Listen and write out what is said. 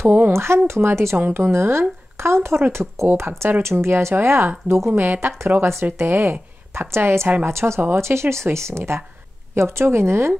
보통 한두 마디 정도는 카운터를 듣고 박자를 준비하셔야 녹음에 딱 들어갔을 때 박자에 잘 맞춰서 치실 수 있습니다. 옆쪽에는